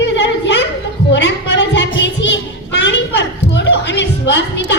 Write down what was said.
વધારે ધ્યાન તો ખોરાક પર જ આપીએ છીએ, પાણી પર થોડું અને શ્વાસની તો.